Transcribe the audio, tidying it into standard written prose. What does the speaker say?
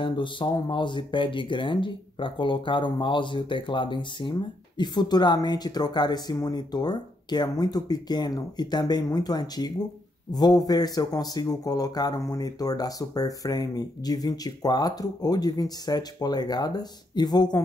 Só um mousepad grande para colocar o mouse e o teclado em cima e futuramente trocar esse monitor, que é muito pequeno e também muito antigo. Vou ver se eu consigo colocar um monitor da Superframe de 24 ou de 27 polegadas e vou